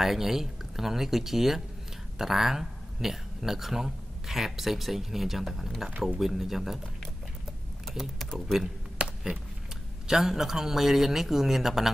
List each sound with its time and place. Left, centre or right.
0.0 s speech: centre
7.9 s speech: centre
9.0 s a sound: centre
10.0 s a man's voice: centre